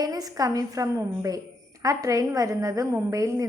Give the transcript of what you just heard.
Is coming from Mumbai. ആ train വരുന്നത് മുംബൈയിൽ.